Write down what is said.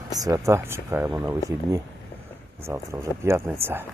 Свята, чекаємо на вихідні. Завтра вже п'ятниця.